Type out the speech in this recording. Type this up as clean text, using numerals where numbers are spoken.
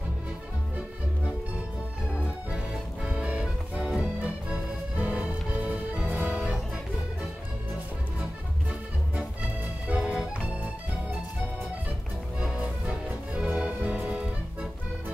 (no speech)